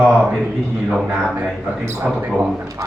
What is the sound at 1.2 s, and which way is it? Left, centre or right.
Speech, right.